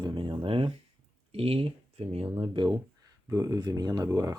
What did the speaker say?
Wymieniony i wymieniona była.